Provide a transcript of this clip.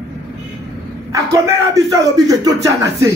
Akomela biso, alobi ke totia na se.